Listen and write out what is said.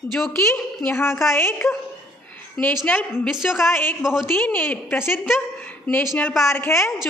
जो कि यहाँ का एक नेशनल, विश्व का एक बहुत ही प्रसिद्ध नेशनल पार्क है। जो।